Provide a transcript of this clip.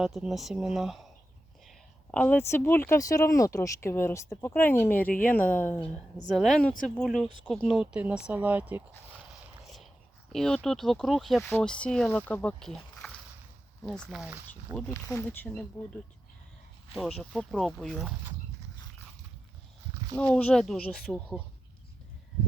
На семена. Але цибулька все одно трошки виросте. По крайній мірі, є на зелену цибулю скубнути на салатик. І отут вокруг я посіяла кабаки. Не знаю, чи будуть вони, чи не будуть. Тоже попробую. Ну, вже дуже сухо.